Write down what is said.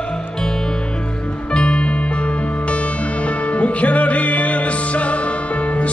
We cannot hear the sound.